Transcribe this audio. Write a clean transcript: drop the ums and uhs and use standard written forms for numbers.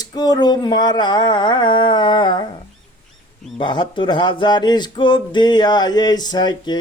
Screw মারা, 72,000 scope দিয়া এই সাইকেল।